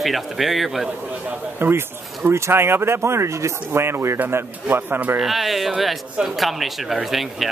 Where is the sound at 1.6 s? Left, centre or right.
Right.